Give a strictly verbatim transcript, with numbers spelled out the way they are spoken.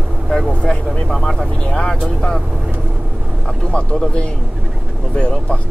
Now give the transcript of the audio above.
Pega o ferry também para Martha Vineyard, onde tá a turma toda vem no verão.